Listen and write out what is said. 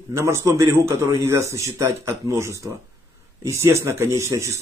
на морском берегу, которые нельзя сосчитать от множества. Естественно, конечное число.